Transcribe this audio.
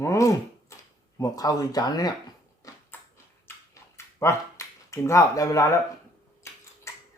หมดข้าวกี่จานเนี่ย ไปกินข้าวได้เวลาแล้ว